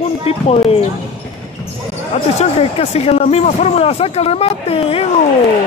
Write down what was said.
Tipo de... Atención que casi que en la misma fórmula saca el remate, Edu.